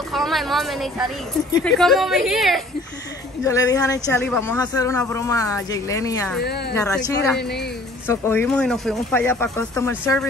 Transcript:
Call my mom and Nechali to come over here. Yo le dije a Nechali, vamos a hacer una broma a Yailin y a Rashira. So cogimos y nos fuimos para allá, para Customer Service.